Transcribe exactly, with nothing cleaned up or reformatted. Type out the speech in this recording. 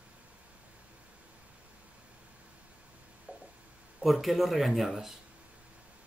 ¿Por qué lo regañabas?